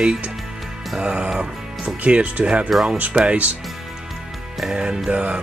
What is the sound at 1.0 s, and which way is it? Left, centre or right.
Speech, right.